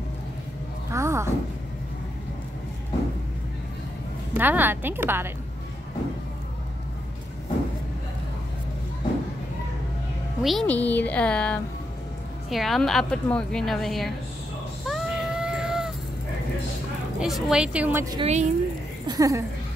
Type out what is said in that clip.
Ah. Now that I think about it, we need, here, I put more green over here. Ah, it's way too much green.